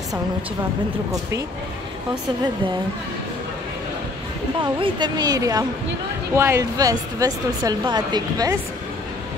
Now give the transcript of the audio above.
Sau nu ceva pentru copii. O să vedem. Ba, uite, Miriam! Wild West, vestul sălbatic, vezi?